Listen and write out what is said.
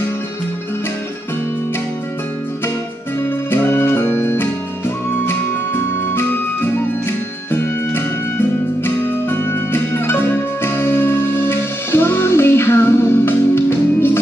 多美好。